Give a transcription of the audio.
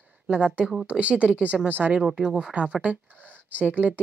लगाते हो। तो इसी तरीके से मैं सारी रोटियों को फटाफट सेक लेती।